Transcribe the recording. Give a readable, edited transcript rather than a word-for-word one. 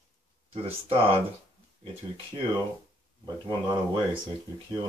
To the stud, it will cure, but it won't run away, so it will cure.